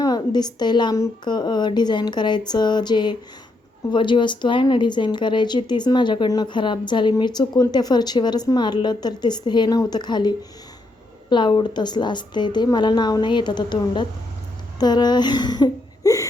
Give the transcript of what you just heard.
दिसतंय लांब डिझाईन करायचं जे जी वस्तू आहे ना डिझाईन करायची, तीच माझ्याकडनं खराब झाली. मी चुकून त्या फरशीवरच मारलं तर तेच हे नव्हतं खाली, प्लाऊड तसलं असते ते, मला नाव नाही येत आता तोंडात. तर.